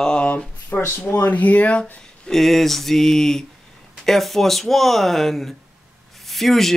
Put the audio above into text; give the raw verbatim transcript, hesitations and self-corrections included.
Um, first one here is the Air Force One Fusion.